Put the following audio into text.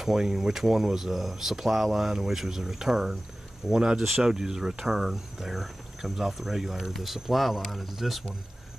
Between which one was a supply line and which was a return. The one I just showed you is a return there. It comes off the regulator. The supply line is this one.